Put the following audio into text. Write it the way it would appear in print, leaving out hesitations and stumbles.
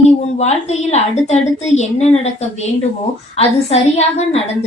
உன் வாழ்க்கையில் அடுத்தடுத்து என்ன நடக்க வேண்டுமோ அது சரியாக நடந்து.